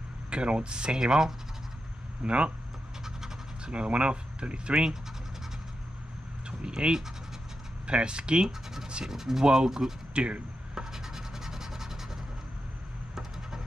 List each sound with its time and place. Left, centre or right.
0.3 s speech: right
2.2 s speech: right
3.7 s speech: right
6.6 s speech: centre
8.5 s speech: centre
10.1 s speech: right
10.7 s rub: centre